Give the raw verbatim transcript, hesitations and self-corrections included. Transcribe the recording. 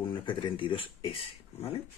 Un F treinta y dos S, ¿vale?